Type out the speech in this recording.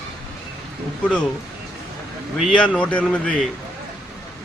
ఇప్పుడు 1108.